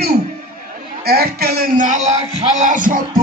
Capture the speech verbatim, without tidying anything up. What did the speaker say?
এককালে নালা খালা সব।